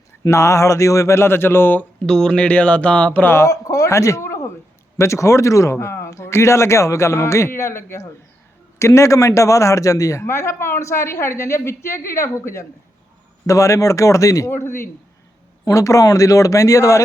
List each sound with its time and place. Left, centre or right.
0.3 s a man's voice: left
2.0 s speech: centre
3.3 s a man's voice: left
13.5 s a man's voice: left
14.5 s a man's voice: left
15.6 s a man's voice: left